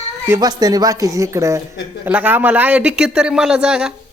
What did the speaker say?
ते बसत्याने बाकीचे इकडं. लका आम्हाला आहे डिक्कीत तरी मला जागा.